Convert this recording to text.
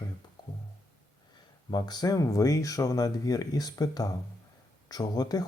Шибку. Максим вийшов на двір і спитав: "Чого ти